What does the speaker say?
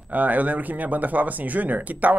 Eu lembro que minha banda falava assim: "Júnior, que tal